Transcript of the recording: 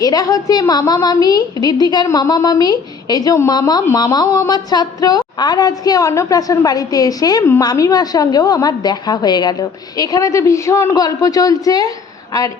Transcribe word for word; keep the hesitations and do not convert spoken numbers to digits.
এরা হচ্ছে মামা মামি, ঋদ্ধিকার মামা মামি। এই যে মামা, মামাও আমার ছাত্র। আর আজকে অন্নপ্রাশন বাড়িতে এসে মামিমার সঙ্গেও আমার দেখা হয়ে গেল। এখানে তো ভীষণ গল্প চলছে। আর।